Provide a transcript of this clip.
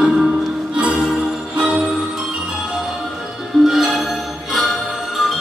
(no speech)